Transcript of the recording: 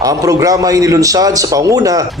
Ang programa ay nilunsad sa panguna.